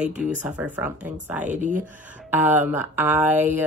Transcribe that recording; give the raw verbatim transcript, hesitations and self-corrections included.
I do suffer from anxiety. Um, I